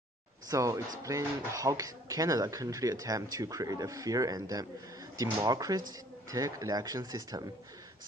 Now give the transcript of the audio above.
So explain how Canada currently attempt to create a fair and democratic election system.